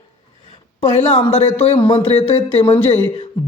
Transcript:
पहिला आमदार येतोय, मंत्री येतोय, ते म्हणजे.